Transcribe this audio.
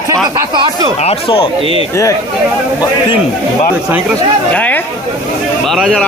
700, 800, 800, 1, 3, 12, 12,000।